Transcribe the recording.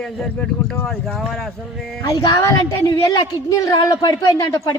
ఏం సరిపెట్టుకుంటావు? అది కావాలి అసలు. అది కావాలంటే నువ్వు వెళ్ళి ఆ కిడ్నీలు రాళ్ళు పడిపోయిందంటే.